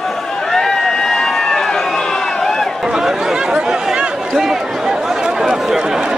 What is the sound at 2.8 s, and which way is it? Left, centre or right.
Chatter, centre.